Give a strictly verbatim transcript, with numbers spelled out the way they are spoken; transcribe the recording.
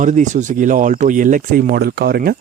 Maruti சுசுகியில் Alto LXI model காருங்க.